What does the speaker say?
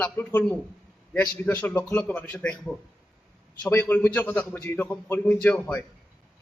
Upload করবো, দেশ বিদেশের লক্ষ লক্ষ মানুষে দেখবো, সবাই করিমগঞ্জের কথা কব যে এরকম করিমগঞ্জেও হয়।